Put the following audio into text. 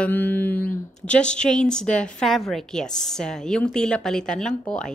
Just change the fabric, yes. Yung tila palitan lang po.